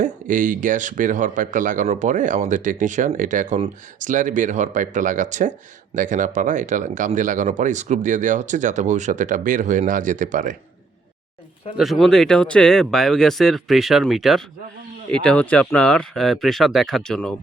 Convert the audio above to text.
এই গ্যাস বের হওয়ার পাইপটা লাগানোর পরে আমাদের টেকনিশিয়ান এটা এখন স্লারি বের হওয়ার পাইপটা লাগাচ্ছে। দেখেন আপনারা, এটা গাম দিয়ে লাগানোর পরে স্ক্রুপ দিয়ে দেওয়া হচ্ছে যাতে ভবিষ্যতে এটা বের হয়ে না যেতে পারে। দর্শক বন্ধু, এটা হচ্ছে বায়োগ্যাসের প্রেশার মিটার। এটা হচ্ছে আপনার প্রেশার দেখার জন্য।